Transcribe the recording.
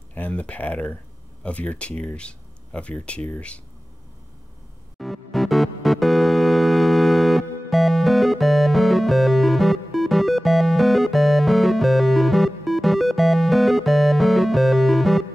And the patter of your tears, of your tears.